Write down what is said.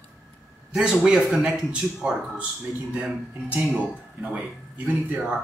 There's a way of connecting two particles, making them entangled in a way, even if they are